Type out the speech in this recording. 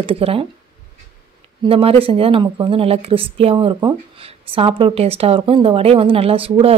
எடுத்துக்கிறேன். இந்த மாதிரி செஞ்சால் நமக்கு வந்து நல்லா கிறிஸ்பியாகவும் இருக்கும், சாப்பிட டேஸ்ட்டாகவும் இருக்கும். இந்த வடையை வந்து நல்லா சூடாக